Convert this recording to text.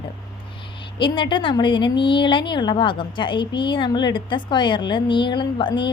എന്നിട്ട് നമ്മളിതിനെ നീളനെയുള്ള ഭാഗം, ഇപ്പോൾ ഈ നമ്മളെടുത്ത സ്ക്വയറിൽ നീളം.